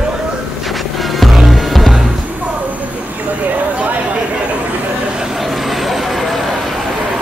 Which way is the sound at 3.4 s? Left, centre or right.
Right.